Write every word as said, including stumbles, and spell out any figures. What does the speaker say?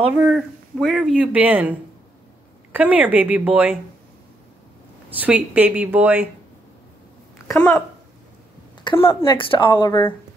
Oliver, where have you been? Come here, baby boy. Sweet baby boy. Come up. Come up next to Oliver.